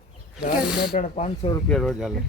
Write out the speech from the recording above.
દારૂ 500 રૂપિયા રોજ હાલે.